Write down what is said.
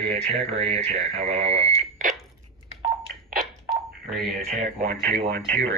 Radio check, radio check. Hello, hello. Radio check, 1 2 1 2.